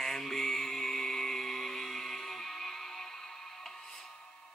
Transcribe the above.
Bambi.